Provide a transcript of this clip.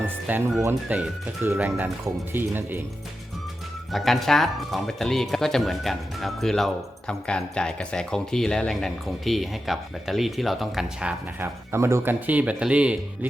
Constant Voltage ก็คือแรงดันคงที่นั่นเอง หลักการชาร์จของแบตเตอรี่ก็จะเหมือนกันนะครับ คือเราทำการจ่ายกระแสคงที่และแรงดันคงที่ให้กับแบตเตอรี่ที่เราต้องการชาร์จนะครับ เรามาดูกันที่แบตเตอรี่ลิ